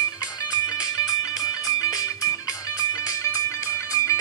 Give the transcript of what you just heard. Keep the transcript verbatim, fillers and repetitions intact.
(no speech)